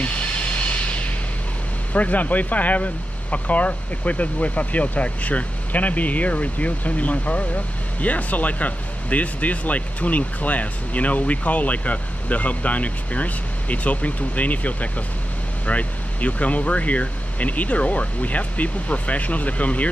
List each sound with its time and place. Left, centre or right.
0.0 s music: left
2.0 s speech: left